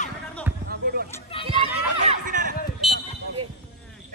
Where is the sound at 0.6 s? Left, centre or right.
Right.